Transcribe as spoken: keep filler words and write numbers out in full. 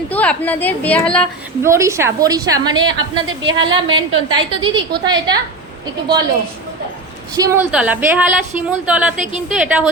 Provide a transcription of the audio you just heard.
কিন্তু আপনাদের বেহালা বরিশা, বরিশা মানে আপনাদের বেহালা ম্যান্টন, তাই তো দিদি? কোথায় এটা একটু বলো। শিমুলতলা, বেহালা শিমুলতলাতে কিন্তু এটা।